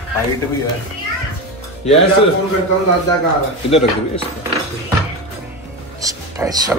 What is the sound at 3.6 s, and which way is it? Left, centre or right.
Speech, centre.